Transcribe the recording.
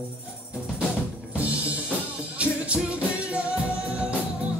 Could you be loved?